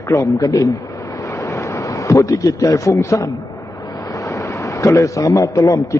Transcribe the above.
กล่อมกันเอง ผู้ที่จิตใจฟุ้งซ่าน ก็เลยสามารถตะล่อมจิต